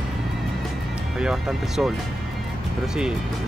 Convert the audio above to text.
Había bastante sol, pero sí,